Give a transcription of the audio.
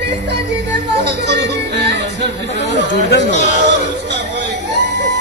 জোরদার নয়।